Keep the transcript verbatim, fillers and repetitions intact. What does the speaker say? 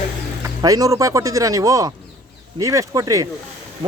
ಐನೂರು ರೂಪಾಯಿ ಕೊಟ್ಟಿದ್ದೀರಾ ನೀವು? ನೀವೆಷ್ಟು ಕೊಟ್ರಿ?